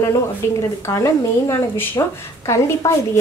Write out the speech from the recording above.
பண்ணணும் அப்படிங்கிறதுக்கான மெயினான விஷயம். கண்டிப்பாக இது.